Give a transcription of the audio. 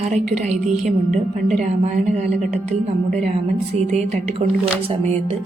പാറയ്ക്കൊരു ഐതിഹ്യമുണ്ട്. പണ്ട് രാമായണ കാലഘട്ടത്തിൽ നമ്മുടെ രാമൻ സീതയെ തട്ടിക്കൊണ്ടുപോയ സമയത്ത്.